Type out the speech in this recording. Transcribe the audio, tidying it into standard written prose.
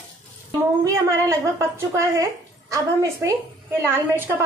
मूंग भी हमारा लगभग पक चुका है। अब हम इसमें ये लाल मिर्च का